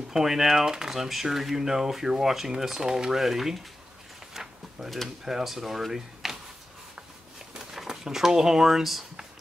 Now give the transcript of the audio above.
Point out, as I'm sure you know if you're watching this already, if I didn't pass it already, control horns.